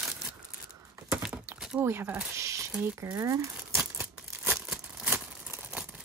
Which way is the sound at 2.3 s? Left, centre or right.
Right.